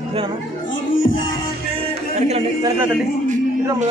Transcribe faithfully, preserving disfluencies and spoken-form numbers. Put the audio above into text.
వెనక్కి వెనక్కి తల్లి.